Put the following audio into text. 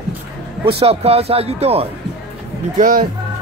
What's up, cuz? How you doing? You good?